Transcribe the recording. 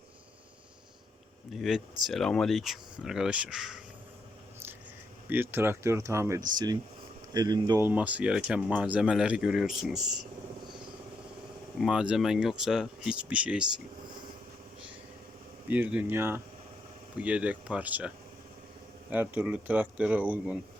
Evet, selamünaleyküm arkadaşlar. Bir traktör tamircisinin elinde olması gereken malzemeleri görüyorsunuz. Malzemen yoksa hiçbir şeysin. Bir dünya bu yedek parça. Her türlü traktöre uygun.